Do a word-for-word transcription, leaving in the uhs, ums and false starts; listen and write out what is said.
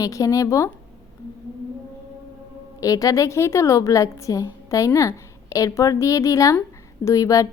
মেখে নেব। এটা দেখেই তো লোভ লাগছে, তাই না? এরপর দিয়ে দিলাম দুই বাটি।